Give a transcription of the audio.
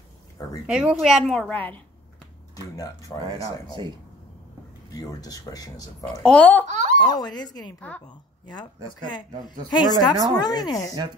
I repeat, Maybe if we add more red. Do not try this at home. See. Viewer discretion is advised. Oh! Oh, it is getting purple. Yep. That's okay. Good. No, just swirl it. Hey, stop swirling it. No.